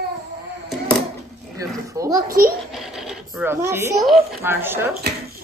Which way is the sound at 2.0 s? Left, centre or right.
Centre.